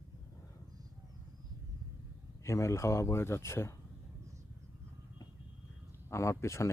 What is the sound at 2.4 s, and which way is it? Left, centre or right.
Speech, left.